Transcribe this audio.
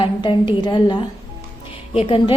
ಅಂಟಂಟು ಇರಲ್ಲ. ಏಕೆಂದರೆ.